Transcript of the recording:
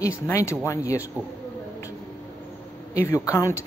Is 91 years old. If you count